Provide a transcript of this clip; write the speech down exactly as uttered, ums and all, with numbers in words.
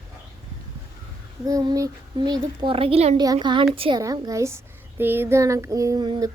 ഇത് ഉമ്മി ഉമ്മി ഇത് പുറകിലുണ്ട്, ഞാൻ കാണിച്ചു തരാം ഗൈസ്. ഇതാണ്.